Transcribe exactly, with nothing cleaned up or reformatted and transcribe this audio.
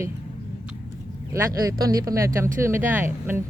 รักเอยต้นนี้ป้าแมวจำชื่อไม่ได้ มัน